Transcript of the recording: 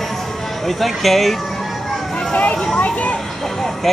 What do you think, Cade? Hey, Cade, you like it?